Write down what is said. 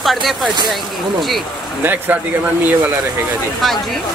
पर्दे फट जाएंगे जी। Next article ma'am ये वाला रहेगा जी। हाँ जी।